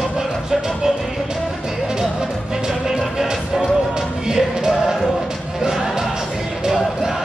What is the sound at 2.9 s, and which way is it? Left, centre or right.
Music, centre.